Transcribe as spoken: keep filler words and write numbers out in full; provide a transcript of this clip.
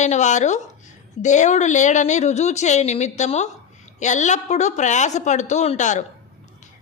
వారు దేవుడు లేడని రుజువు చేయు నిమిత్తము ఎల్లప్పుడూ ప్రయాసపడుతూ ఉంటారు.